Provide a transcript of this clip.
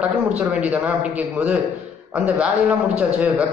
டக்குன்னு முடிச்சிட வேண்டியதானே அப்படின்னு கேட்கும்போது, அந்த வேலையெல்லாம் முடிச்சாச்சு.